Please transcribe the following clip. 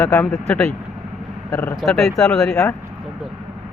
काय म्हणतात चटई, तर चटई चालू झाली. हा.